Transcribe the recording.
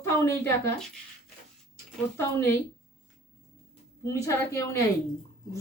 কোথাও নেই টাকা, কোথাও নেই, তুমি ছাড়া কেউ নেয়নি।